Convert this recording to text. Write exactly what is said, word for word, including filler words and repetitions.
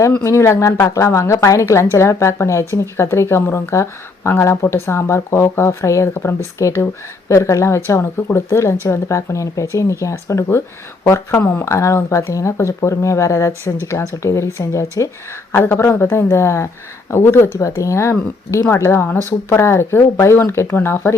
Mini விலாக்னான்னு பார்க்கலாம் வாங்க. பையனுக்கு லஞ்ச் எல்லாமே பேக் பண்ணியாச்சு. இன்றைக்கி கத்திரிக்காய், முருங்கைக்காய், மாங்காய்லாம் போட்டு சாம்பார், கோவக்காய் ஃப்ரை, அதுக்கப்புறம் பிஸ்கெட்டு, வேர்க்கடலாம் வச்சு அவனுக்கு கொடுத்து லஞ்சை வந்து பேக் பண்ணி அனுப்பியாச்சு. இன்றைக்கி என் ஹஸ்பண்டுக்கு work from home. அதனால் வந்து பார்த்தீங்கன்னா கொஞ்சம் பொறுமையாக வேறு ஏதாச்சும் செஞ்சுக்கலாம்னு சொல்லிட்டு இது வரைக்கும் செஞ்சாச்சு. அதுக்கப்புறம் வந்து பார்த்தா இந்த ஊதுவத்தி பார்த்தீங்கன்னா டிமார்ட்டில் தான் வாங்கினோம். சூப்பராக இருக்குது. Buy one get one offer.